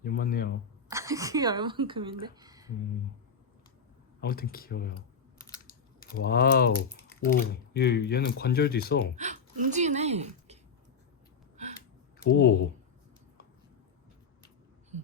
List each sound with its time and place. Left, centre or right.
0.0 s a sound: left
0.9 s speech: centre
4.2 s speech: left
6.1 s speech: left
9.1 s speech: right
12.2 s speech: left